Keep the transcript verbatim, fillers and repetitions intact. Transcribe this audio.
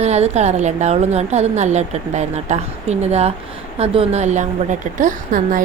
അങ്ങനെ അത് കളറല്ലേ ഉണ്ടാവുള്ളൂ എന്ന് പറഞ്ഞിട്ട് അത് നല്ല ഇട്ടിട്ടുണ്ടായിരുന്നു കേട്ടോ. പിന്നെ ഇതാ അതൊന്ന് എല്ലാം കൂടെ ഇട്ടിട്ട് നന്നായി.